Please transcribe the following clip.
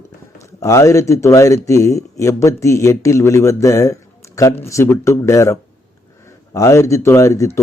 1988இல் வெளிவந்த கண் சிமிட்டும் நேரம். 1900.